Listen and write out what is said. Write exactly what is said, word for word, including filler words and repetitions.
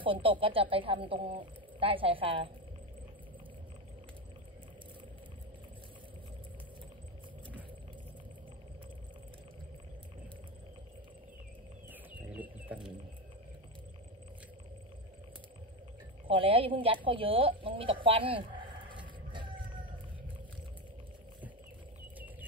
ฝนตกก็จะไปทำตรงใต้ชายคา พอแล้วอย่าเพิ่งยัดเขาเยอะมันมีแต่ควัน